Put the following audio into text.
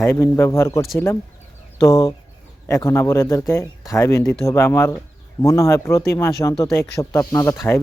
থাইবিন ব্যবহার করছিলাম, তো এখন আবার এদেরকে থাইবিন দিতে হবে। আমার মনে হয় প্রতি মাসে অন্তত এক সপ্তাহ আপনারা থাইবিন।